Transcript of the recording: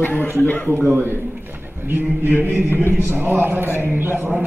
Очень легко говорим. Οι οποίοι δημιούργησαν όλα αυτά τα 90 χρόνια.